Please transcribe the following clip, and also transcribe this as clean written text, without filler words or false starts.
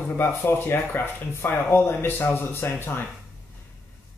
Of about 40 aircraft and fire all their missiles at the same time.